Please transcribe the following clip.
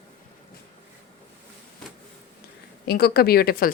ఇంకొక బ్యూటిఫుల్.